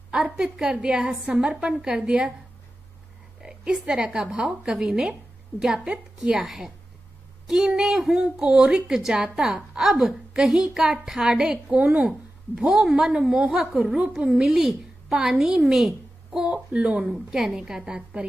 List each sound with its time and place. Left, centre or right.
0.1 s a woman's voice: centre
3.4 s a woman's voice: centre
6.1 s a woman's voice: centre
17.1 s a woman's voice: centre